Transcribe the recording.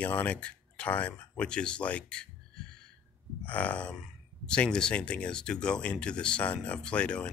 Eonic time, which is like saying the same thing as to go into the sun of Plato.